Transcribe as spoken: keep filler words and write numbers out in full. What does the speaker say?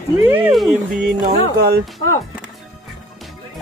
Binongkol.